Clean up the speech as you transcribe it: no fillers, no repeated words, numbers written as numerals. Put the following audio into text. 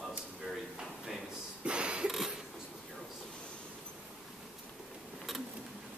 Of some very famous Christmas carols.